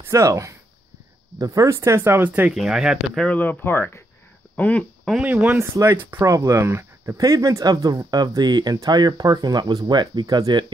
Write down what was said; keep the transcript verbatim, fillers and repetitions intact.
So, the first test I was taking, I had to parallel park. On- only one slight problem. The pavement of the of the entire parking lot was wet because it.